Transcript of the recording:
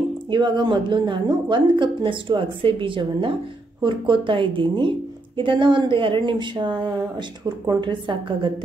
ಇವಾಗ ಮೊದಲು ನಾನು 1 ಕಪ್ನಷ್ಟು ಅಗಸೆ ಬೀಜವನ್ನು ಹುರ್ಕೋತಾ ಇದ್ದೀನಿ. ಇದನ್ನು ಒಂದು 2 ನಿಮಿಷ ಅಷ್ಟು ಹುರ್ಕೊಂಡ್ರೆ ಸಾಕಾಗತ್ತೆ.